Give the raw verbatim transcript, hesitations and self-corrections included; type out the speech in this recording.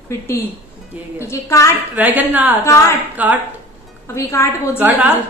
फिर टी। ये गया। ये cart. Wagon ना। कार्ट। कार्ट। अभी कार्ट कौन सी है?